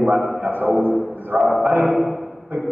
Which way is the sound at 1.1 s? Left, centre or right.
Right.